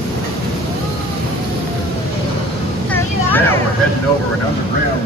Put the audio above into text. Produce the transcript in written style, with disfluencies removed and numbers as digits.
Now we're heading over an underground.